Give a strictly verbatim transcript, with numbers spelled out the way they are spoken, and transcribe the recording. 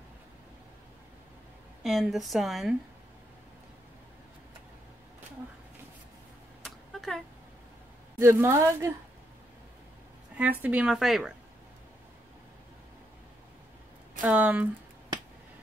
And the sun. Okay. The mug has to be my favorite. Um,